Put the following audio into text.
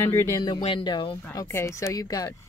in the window. Right, okay, so you've got